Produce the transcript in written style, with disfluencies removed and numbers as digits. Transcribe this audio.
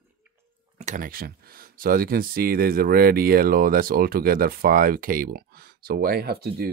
connection. So as you can see, there's a red, yellow, that's altogether 5 cable. So what I have to do